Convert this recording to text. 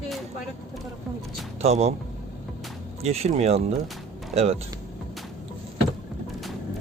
Bayraktepe tarafına gideceğim. Tamam. Yeşil mi yandı? Evet.